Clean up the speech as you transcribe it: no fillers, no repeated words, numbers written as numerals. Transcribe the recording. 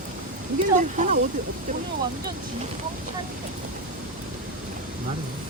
두 개인데 하나 어디 없대. 오늘 완전 진성찬. 말이야.